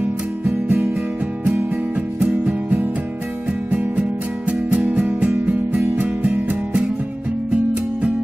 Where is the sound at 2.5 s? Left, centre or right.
Right.